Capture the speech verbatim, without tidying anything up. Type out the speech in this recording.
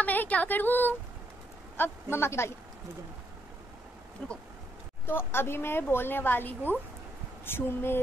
मैं क्या करूं? अब मम्मा की बारी, रुको। तो अभी मैं बोलने वाली हूँ। छूमे।